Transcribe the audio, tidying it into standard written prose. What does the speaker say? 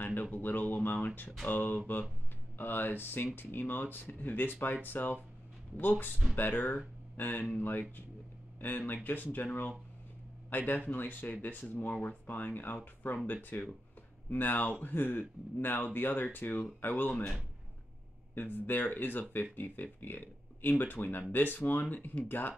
Kind of little amount of synced emotes. This by itself looks better, and like just in general, I definitely say this is more worth buying out from the two. Now the other two, I will admit, there is a 50-50 in between them. This one got